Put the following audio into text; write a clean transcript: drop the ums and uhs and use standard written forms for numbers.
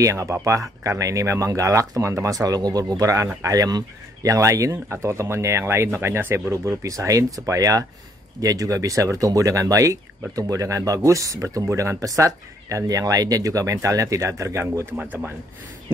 Ya nggak apa-apa, karena ini memang galak teman-teman, selalu ngubur-ngubur anak ayam yang lain atau temannya yang lain, makanya saya buru-buru pisahin supaya dia juga bisa bertumbuh dengan baik, bertumbuh dengan bagus, bertumbuh dengan pesat, dan yang lainnya juga mentalnya tidak terganggu teman-teman.